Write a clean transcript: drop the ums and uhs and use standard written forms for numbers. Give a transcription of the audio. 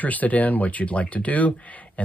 Interested in, what you'd like to do, and